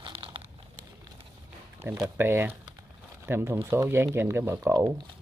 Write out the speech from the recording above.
Tem cà te, tem thông số dán trên cái bờ cổ.